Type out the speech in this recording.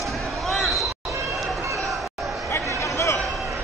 Baker, you gotta move.